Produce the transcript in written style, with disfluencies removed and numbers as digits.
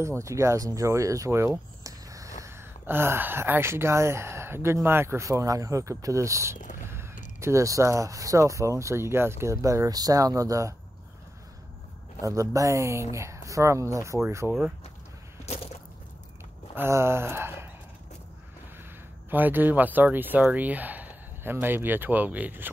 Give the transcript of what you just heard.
And let you guys enjoy it as well. I actually got a good microphone I can hook up to this cell phone, so you guys get a better sound of the bang from the 44. Probably do my 30-30 and maybe a 12 gauge as